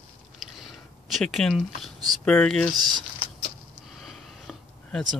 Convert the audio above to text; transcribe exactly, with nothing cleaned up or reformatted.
Chicken, asparagus, had some.